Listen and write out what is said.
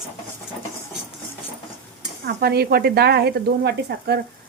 आपण 1 वाटी डाळ आहे तर 2 वाटी साखर.